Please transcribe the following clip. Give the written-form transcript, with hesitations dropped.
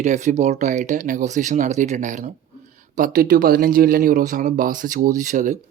FC Porto ആയിട്ട് negotiation നടത്തിയിട്ടുണ്ടായിരുന്നു. 10 to 15 million യൂറോസാണ് Barca ചോദിച്ചത്.